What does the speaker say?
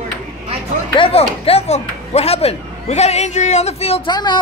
Careful, careful. What happened? We got an injury on the field. Timeout.